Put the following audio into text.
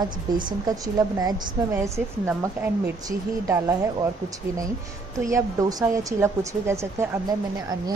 आज बेसन का चीला बनाया जिसमें मैंने सिर्फ नमक एंड मिर्ची ही डाला है और कुछ भी नहीं। तो ये आप डोसा या चीला कुछ भी कर सकते हैं। अंदर मैंने अनियन।